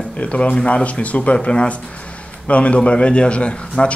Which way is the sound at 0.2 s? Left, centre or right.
Left.